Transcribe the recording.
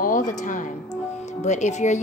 All the time. But if you're